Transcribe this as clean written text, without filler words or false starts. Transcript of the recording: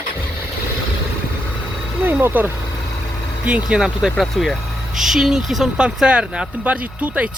No i motor pięknie nam tutaj pracuje. Silniki są pancerne, a tym bardziej tutaj.